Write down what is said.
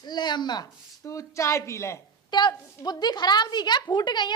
ले अम्मा, तू चाय पी ले। क्या बुद्धि खराब दी क्या? फूट गई है।